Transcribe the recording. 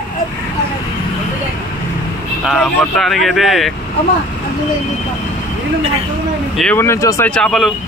మొత్తానికి అయితే ఏ ఊరు నుంచి వస్తాయి చేపలు?